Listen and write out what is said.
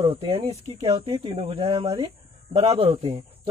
होती है, यानी इसकी क्या होती है, तीनों भुजाएं हमारी बराबर होती हैं। तो।